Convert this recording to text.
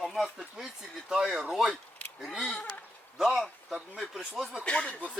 А в нас в теплиці літає рой, рій. Да, так ми прийшлось виходити, бо це.